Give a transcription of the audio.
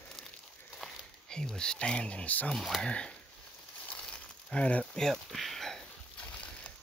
He was standing somewhere. Right up, yep.